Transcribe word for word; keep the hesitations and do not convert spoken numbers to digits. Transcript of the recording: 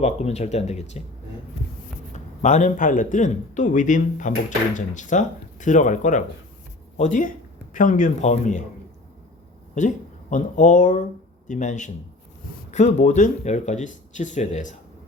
바꾸면 절대 안 되겠지. 네. 많은 파일럿들은 또 within 반복적인 전치사 들어갈 거라고. 어디에? 평균 범위에. 그지? On all dimension. 그 모든 열 가지 치수에 대해서.